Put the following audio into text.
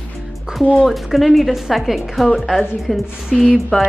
Cool, it's gonna need a second coat as you can see, but